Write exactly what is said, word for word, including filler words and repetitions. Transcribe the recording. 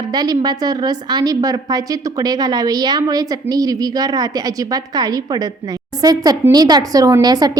अर्धा लिंबाचा रस आणि बर्फाचे तुकडे घालावे. यामुळे चटणी हिरवीगार राहते, अजिबात काळी पडत नाही. तसेच चटणी दाटसर होण्यासाठी.